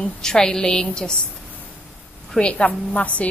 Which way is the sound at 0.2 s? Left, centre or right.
Centre.